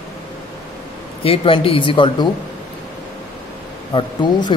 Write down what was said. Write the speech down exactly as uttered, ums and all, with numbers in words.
K twenty is equal to two.